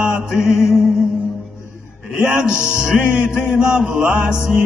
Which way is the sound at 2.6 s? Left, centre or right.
Left.